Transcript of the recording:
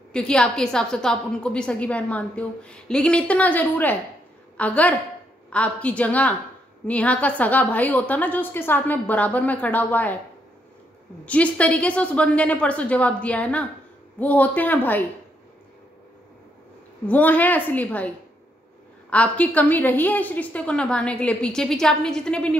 क्योंकि आपके हिसाब से तो आप उनको भी सगी बहन मानते हो। लेकिन इतना जरूर है, अगर आपकी जगह नेहा का सगा भाई होता ना, जो उसके साथ में बराबर में खड़ा हुआ है, जिस तरीके से उस बंदे ने परसों जवाब दिया है ना, वो होते हैं भाई, वो हैं असली भाई। आपकी कमी रही है इस रिश्ते को निभाने के लिए, पीछे पीछे आपने जितने भी।